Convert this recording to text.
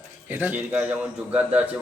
এটা ক্ষীরগাঁয়ে যেমন যোগ্যাদ্যা আছে।